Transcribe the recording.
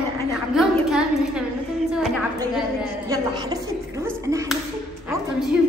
أنا عم اليوم كان نحن من متى بنسوي؟ أنا عم غير. يلا حلفت روز، أنا حلفت. طب.